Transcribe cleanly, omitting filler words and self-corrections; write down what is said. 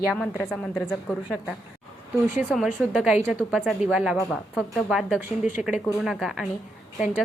या मंत्राचा मंत्रजप करू शकता. तुळशीसमोर शुद्ध गाईच्या तुपाचा दिवा लावावा. फक्त वाद दक्षिण दिशेकडे करू नका आणि त्यांच्या.